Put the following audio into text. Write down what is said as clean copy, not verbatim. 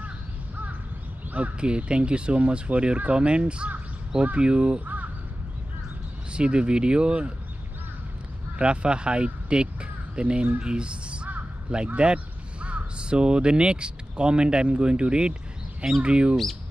Okay, thank you so much for your comments. Hope you see the video. Rafa High Tech, the name is like that. So the next comment I'm going to read, Andrew.